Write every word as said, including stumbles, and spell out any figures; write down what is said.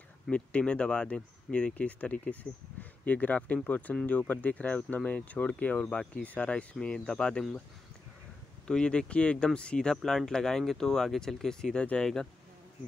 मिट्टी में दबा दें। ये देखिए इस तरीके से ये ग्राफ्टिंग पोर्शन जो ऊपर दिख रहा है उतना मैं छोड़ के और बाकी सारा इसमें दबा दूँगा। तो ये देखिए एकदम सीधा प्लांट लगाएंगे तो आगे चल के सीधा जाएगा।